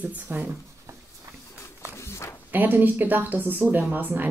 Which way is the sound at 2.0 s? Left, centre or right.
Left.